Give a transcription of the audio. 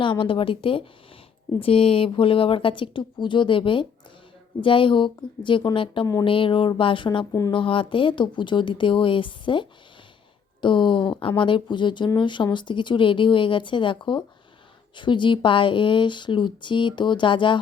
আমাদের বাড়িতে, যে ভোলে বাবার কাছে একটু পুজো দেবে। যাই হোক, যে কোনো একটা মনের ওর বাসনা পূর্ণ হওয়াতে তো পুজো দিতেও এসছে। তো আমাদের পুজোর জন্য সমস্ত কিছু রেডি হয়ে গেছে। দেখো, সুজি, পায়েস, লুচি, তো যা যা।